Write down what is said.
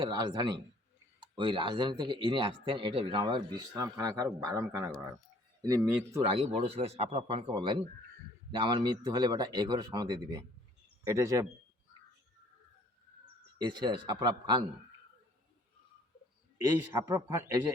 রাজধানী, ওই রাজধানী থেকে ইনি আসতেন। এটা নবাবের বিশ্রামখানা ঘর, বারামখানা ঘর। ইনি মৃত্যুর আগে বড় ছেলে সাফরাব খানকে বললেন যে আমার মৃত্যু হলে বেটা এ ঘরে সমাধি দিবে। এটা হচ্ছে এসে সাফরাব খান। এই সাফরাব খান এসে।